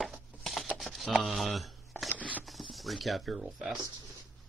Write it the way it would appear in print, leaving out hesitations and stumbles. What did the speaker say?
Recap here real fast.